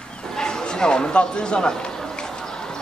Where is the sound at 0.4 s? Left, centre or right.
Left.